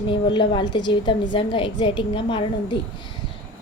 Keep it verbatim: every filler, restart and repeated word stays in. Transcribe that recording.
మీ ఒళ్ళో వాలితే జీవితం నిజంగా ఎగ్జైటింగ్గా మారనుంది.